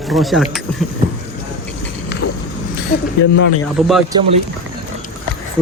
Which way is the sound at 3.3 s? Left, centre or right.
Left.